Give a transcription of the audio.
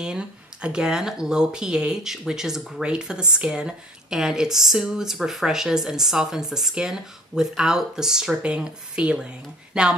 Again, low pH, which is great for the skin, and it soothes, refreshes, and softens the skin without the stripping feeling. Now,